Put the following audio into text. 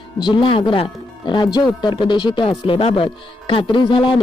जिल्हा आग्रा, राज्य उत्तर प्रदेश येथे असल्याबाबत खात्री झाल्याने.